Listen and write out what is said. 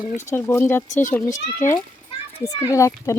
শর্মিষ্ঠার বোন যাচ্ছে শর্মিষ্ঠাকে স্কুলে রাখতে।